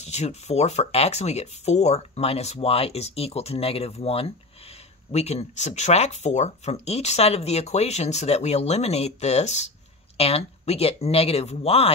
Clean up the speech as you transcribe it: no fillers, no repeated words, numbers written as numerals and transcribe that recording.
Substitute 4 for x, and we get 4 minus y is equal to negative 1. We can subtract 4 from each side of the equation so that we eliminate this, and we get negative y.